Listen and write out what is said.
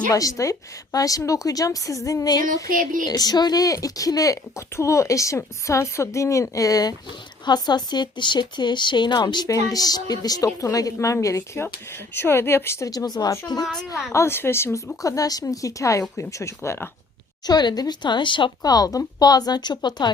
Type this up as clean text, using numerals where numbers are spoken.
Başlayıp ben şimdi okuyacağım, siz dinleyin. Sen okuyabilirsin. Şöyle ikili kutulu eşim Sensodyne'in hassasiyet diş eti şeyini almış. Benim bir diş doktoruna gitmem gerekiyor. Şöyle de yapıştırıcımız var. Pilit. Alışverişimiz bu kadar. Şimdi hikaye okuyayım çocuklara. Şöyle de bir tane şapka aldım. Bazen çöp atar.